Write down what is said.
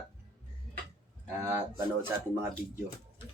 At panood sa ating mga video.